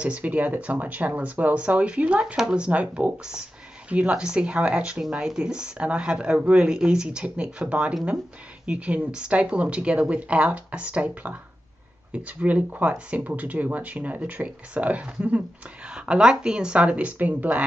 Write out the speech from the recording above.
Video that's on my channel as well. So if you like Traveller's Notebooks, you'd like to see how I actually made this, and I have a really easy technique for binding them. You can staple them together without a stapler. It's really quite simple to do once you know the trick. So I like the inside of this being black.